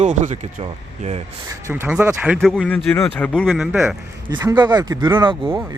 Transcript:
없어졌겠죠. 예. 지금 장사가 잘 되고 있는지는 잘 모르겠는데 이 상가가 이렇게 늘어나고.